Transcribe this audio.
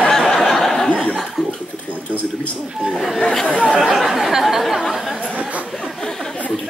Oui, il y a un trou entre 95 et 2005, mais il faut du